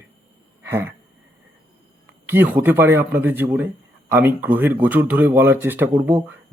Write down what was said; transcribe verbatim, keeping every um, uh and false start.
হ্যাঁ, কি হতে পারে আপনাদের জীবনে আমি গ্রহের গোচর ধরে বলার চেষ্টা করব।